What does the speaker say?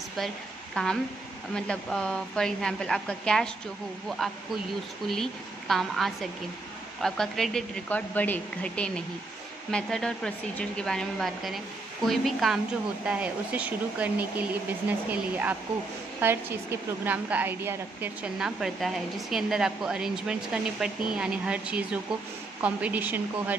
पर काम, मतलब फॉर एग्जांपल आपका कैश जो हो वो आपको यूज़फुली काम आ सके, आपका क्रेडिट रिकॉर्ड बढ़े, घटे नहीं। मेथड और प्रोसीजर के बारे में बात करें, कोई भी काम जो होता है उसे शुरू करने के लिए, बिज़नेस के लिए आपको हर चीज़ के प्रोग्राम का आइडिया रख कर चलना पड़ता है, जिसके अंदर आपको अरेंजमेंट्स करनी पड़ती हैं, यानी हर चीज़ों को, कंपटीशन को, हर।